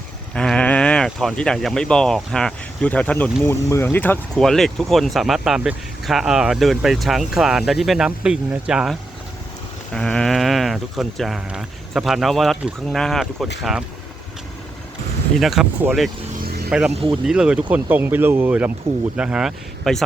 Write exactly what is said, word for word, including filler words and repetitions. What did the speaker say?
อ่าถอนที่ไหนยังไม่บอกฮะอยู่แถวถนนมูลเมืองนี่ถ้าขัวเหล็กทุกคนสามารถตามไปค่ะเอ่อเดินไปช้างคลานได้ที่แม่น้ำปิงนะจ๊ะ อ่าทุกคนจ๋าสะพานนวรัตน์อยู่ข้างหน้าทุกคนครับ นี่นะครับขัวเหล็ก ไปลำพูนนี้เลยทุกคนตรงไปเลยลำพูนนะฮะไป